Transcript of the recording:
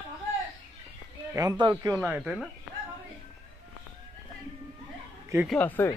এখন তো আর কেউ নাই, তাই না? কেউ কি আছে?